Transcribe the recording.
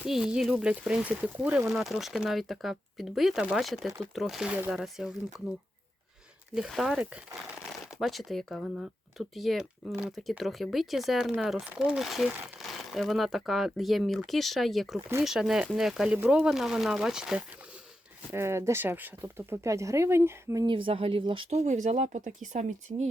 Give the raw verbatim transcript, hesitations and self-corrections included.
І її люблять, в принципі, кури. Вона трошки навіть така підбита, бачите, тут трохи є, зараз я увімкну ліхтарик. Бачите, яка вона? Тут є такі трохи биті зерна, розколоті. Вона така є мілкіша, є крупніша, не, не калібрована вона, бачите, дешевша. Тобто по п'ять гривень мені взагалі влаштовує. Взяла по такій самій ціні.